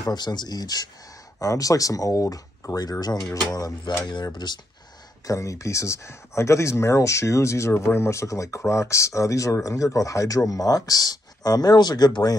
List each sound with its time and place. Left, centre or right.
0.0 s speech: left
5.2 s speech: left